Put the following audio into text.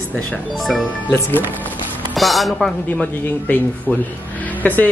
Na siya. So, let's go. Paano kang hindi magiging thankful? Kasi